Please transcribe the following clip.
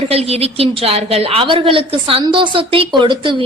இருக்கின்றார்கள். அவர்களுக்கு சந்தோஷத்தை கொடுத்து.